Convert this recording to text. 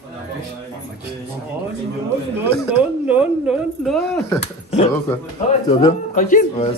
Oh là là là là là. Ça va quoi? Tu vas bien? Tranquille? Ouais.